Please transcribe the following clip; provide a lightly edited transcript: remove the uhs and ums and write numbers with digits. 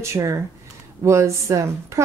Was